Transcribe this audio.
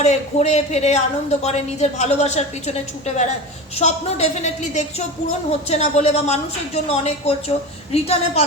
ঘুরে ফেরে আনন্দ করে, নিজের ভালোবাসার পিছনে ছুটে বেড়ায়। স্বপ্ন ডেফিনেটলি দেখছো পূরণ হচ্ছে না বলে বা মানুষের জন্য অনেক করছো, রিটার্নে।